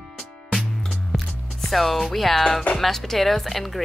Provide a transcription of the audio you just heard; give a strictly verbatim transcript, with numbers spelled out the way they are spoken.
So we have mashed potatoes and gravy.